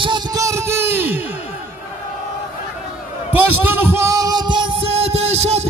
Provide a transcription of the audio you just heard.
گردی، پشتونخوا وطن سے دہشت۔